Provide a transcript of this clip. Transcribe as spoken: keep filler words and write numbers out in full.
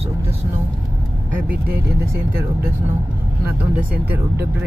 Of the snow. I be dead in the center of the snow, not on the center of the bread.